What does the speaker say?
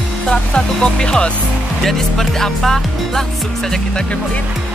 101 Coffee House. Jadi seperti apa? Langsung saja kita kepoin.